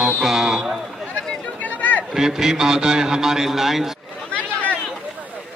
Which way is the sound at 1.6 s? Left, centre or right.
Left.